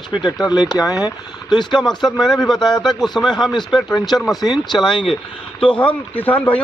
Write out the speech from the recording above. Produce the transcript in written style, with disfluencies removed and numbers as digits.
HP tractor लेके आए हैं। तो इसका मकसद मैंने भी बताया था कि उस समय हम इस पर ट्रेंचर मशीन चलाएंगे। तो हम किसान भाइयों